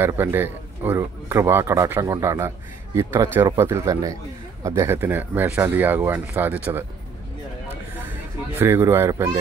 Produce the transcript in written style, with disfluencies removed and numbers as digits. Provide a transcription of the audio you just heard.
ഗുരുവായൂരപ്പന്റെ ഒരു കൃപാകടാക്ഷം കൊണ്ടാണ് ഇത്ര ചെറുപ്പത്തിൽ തന്നെ അദ്ദേഹത്തിന് മേൽശാന്തിയാകുവാൻ സാധിച്ചത്. ശ്രീ ഗുരുവായൂരപ്പന്റെ.